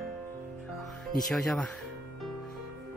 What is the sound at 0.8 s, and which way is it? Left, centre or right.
Music, centre.